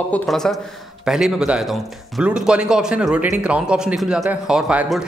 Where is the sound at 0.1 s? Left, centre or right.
Centre.